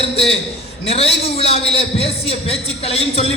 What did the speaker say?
நிறைவு விழாவிலே பேசிய பேச்சுக்களையும் சொல்லி.